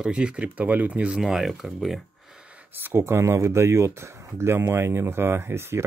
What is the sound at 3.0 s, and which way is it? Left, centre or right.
Speech, right.